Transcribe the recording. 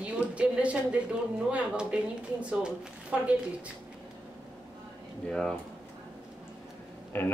Your generation, they don't know about anything, so forget it. Yeah. And